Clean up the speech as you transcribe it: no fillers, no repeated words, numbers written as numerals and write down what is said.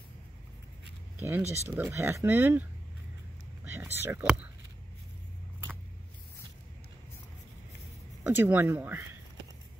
Again, just a little half moon, a half circle. I'll do one more.